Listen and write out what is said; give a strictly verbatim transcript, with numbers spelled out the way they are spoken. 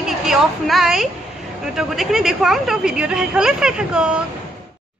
কি কি অফ নাই, তো গোটেইখিনি দেখুৱাম। তো ভিডিঅ'টো শেষলৈ চাই থাকক।